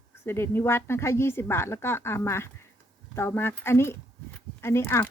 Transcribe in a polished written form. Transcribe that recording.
เสด็จนิวัฒน์นะคะ20 บาทแล้วก็อามา ต่อมาอันนี้ อ่ะ